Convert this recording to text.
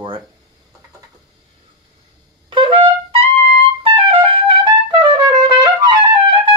For it.